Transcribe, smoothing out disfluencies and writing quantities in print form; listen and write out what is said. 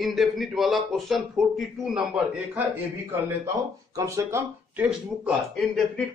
Indefinite वाला question 42 number एक है, ये भी कर लेता हूं, कम से कम टेक्स्ट बुक का इंडेफिनिट।